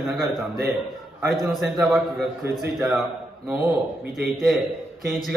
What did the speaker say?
流れたんで、相手のセンターバックが食いついたのを見ていて、健一が。